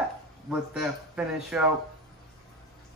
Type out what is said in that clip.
Let that finish out.